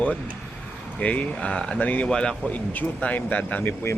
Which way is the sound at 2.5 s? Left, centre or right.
Left.